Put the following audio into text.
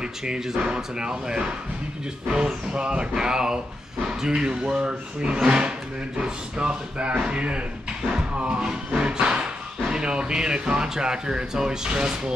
Changes and wants an outlet, you can just pull the product out, do your work, clean up, and then just stuff it back in. Which, you know, being a contractor, it's always stressful.